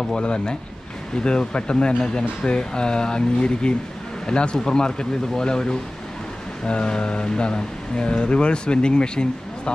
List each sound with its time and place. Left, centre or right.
0.2 s speech: left